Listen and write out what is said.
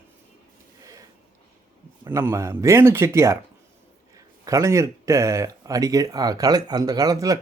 நம்ம வேணு செட்டியார் கலைஞர்கிட்ட அடிக்க அந்த காலத்தில்.